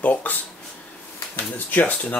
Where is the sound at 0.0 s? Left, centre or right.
Left.